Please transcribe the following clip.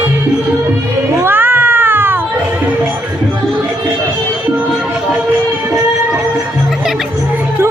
Wow!